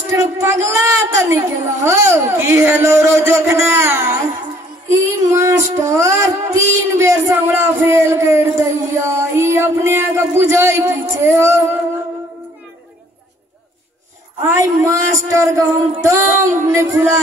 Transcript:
पगला त नहीं गेल हो। की हेलो रो जोखना? ई मास्टर 3 बेर से हमरा फेल कर दैया। ई अपने के बुझै की छै हो? आई मास्टर के हम दम नहीं फुला।